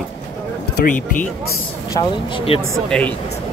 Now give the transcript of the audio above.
Three Peaks Challenge. It's 8.